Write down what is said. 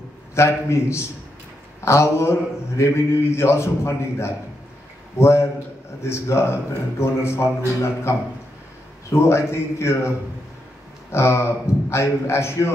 That means our revenue is also funding that, where this donor fund will not come. So I think I will assure.